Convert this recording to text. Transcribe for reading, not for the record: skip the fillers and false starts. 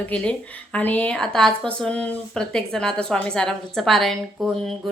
केली आणि आता आजपासून प्रत्येकजण आता स्वामी सारामृतचं पारायण कोण.